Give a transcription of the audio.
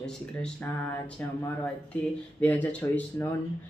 જય શ્રી કૃષ્ણ. આ છે અમારો આજથી 2026નો.